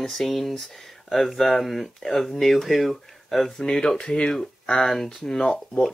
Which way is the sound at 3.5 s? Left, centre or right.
Centre.